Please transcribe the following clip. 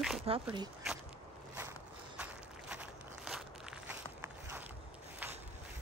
Beautiful property.